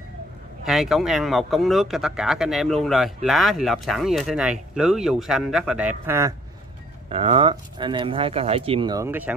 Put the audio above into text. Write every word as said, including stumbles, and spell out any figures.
Hai cống ăn, một cống nước cho tất cả các anh em luôn rồi. Lá thì lợp sẵn như thế này, lưới dù xanh rất là đẹp ha. Đó, anh em thấy có thể chiêm ngưỡng cái sản.